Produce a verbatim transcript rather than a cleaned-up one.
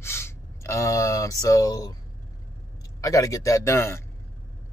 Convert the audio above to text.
Um, so I gotta get that done.